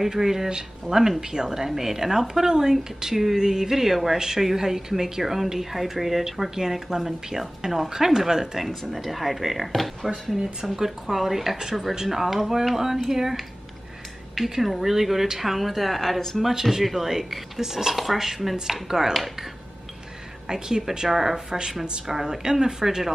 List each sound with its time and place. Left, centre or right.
0.0 s speech: centre
7.0 s speech: centre
7.9 s speech: centre
8.6 s speech: centre
10.8 s speech: centre
14.6 s speech: centre
20.4 s speech: right
22.0 s speech: centre
22.8 s speech: centre